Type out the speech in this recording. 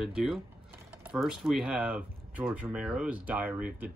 Do. First, we have George Romero's Diary of the